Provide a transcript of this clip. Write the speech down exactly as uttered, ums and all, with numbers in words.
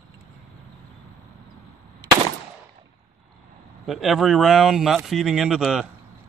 But every round not feeding into the